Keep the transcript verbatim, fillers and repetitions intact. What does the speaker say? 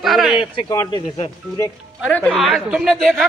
पूरे एक से कांटे थे सर पूरे। अरे तो आज तुमने देखा।